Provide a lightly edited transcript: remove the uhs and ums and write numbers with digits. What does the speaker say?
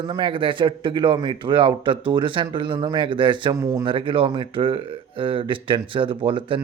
നിന്നും ഏകദേശം 8 കിലോമീറ്റർ, ഔട്ടത്തൂർ സെൻറ്ററിൽ നിന്നും ഏകദേശം 3.5 കിലോമീറ്റർ ഡിസ്റ്റൻസ്. അതുപോലെ തന്നെ.